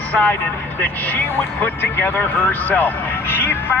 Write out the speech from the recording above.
Decided that she would put together herself. She found